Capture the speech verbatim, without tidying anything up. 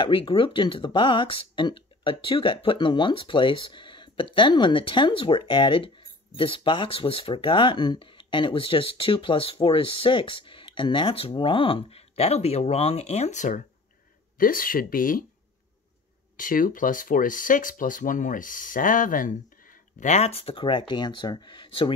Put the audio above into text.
Regrouped into the box, and a two got put in the ones place. But then when the tens were added, this box was forgotten, and it was just two plus four is six, and that's wrong. That'll be a wrong answer. This should be two plus four is six, plus one more is seven. That's the correct answer. So